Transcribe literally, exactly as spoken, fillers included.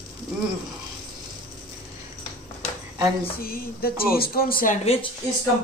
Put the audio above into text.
Mm. And see, the cheese corn sandwich is complete.